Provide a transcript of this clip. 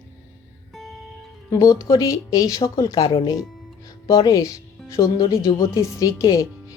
বোধ করি এই সকল কারণেই পরেশ সুন্দরী যুবতী স্ত্রীকে